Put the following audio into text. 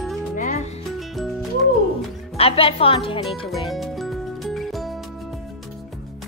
Nah. I bet for Auntie Henny to win.